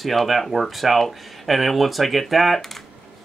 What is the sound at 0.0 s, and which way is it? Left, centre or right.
Speech, centre.